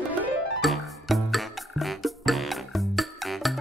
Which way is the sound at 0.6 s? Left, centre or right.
Centre.